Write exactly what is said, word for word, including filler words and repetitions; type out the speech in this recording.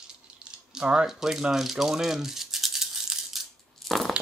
All right, Plague Knives going in.